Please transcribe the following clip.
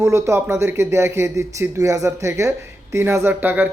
মূলত আপনাদেরকে দেখিয়ে দিচ্ছি 2000 থেকে 3000 টাকার।